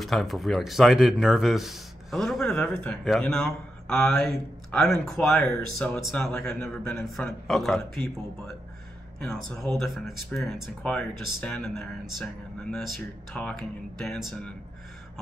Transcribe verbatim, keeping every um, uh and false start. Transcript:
Time for real? Excited, nervous? A little bit of everything. Yeah. You know, I I'm in choir, so it's not like I've never been in front of a Okay. lot of people, but you know, it's a whole different experience. In choir, you're just standing there and singing, and this you're talking and dancing and.